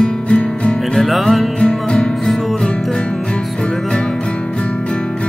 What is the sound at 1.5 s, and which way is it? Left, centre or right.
Music, left.